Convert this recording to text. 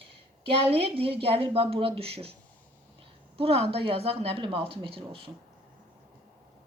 Gəlir, deyir, gəlir, bax bura düşür. Buranı da yazaq, nə bilim 6 metr olsun.